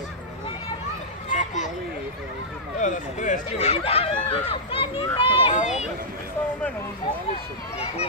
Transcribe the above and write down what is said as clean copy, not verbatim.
Evo da se 30 kilo. Samo mene.